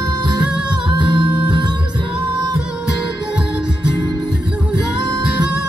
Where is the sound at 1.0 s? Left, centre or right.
Right.